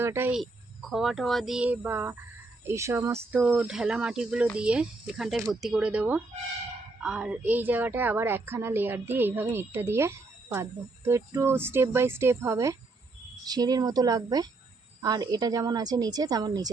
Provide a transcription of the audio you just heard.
জায়গাটায় খোয়া টোয়া দিয়ে বা এই সমস্ত ঢেলা মাটিগুলো দিয়ে এখানটায় ভর্তি করে দেবো। আর এই জায়গাটায় আবার একখানা লেয়ার দিয়ে এইভাবে ইটটা দিয়ে পাতবো। তো একটু step by step হবে, সিঁড়ির মতো লাগবে। আর এটা যেমন আছে নিচে তেমন নিচে।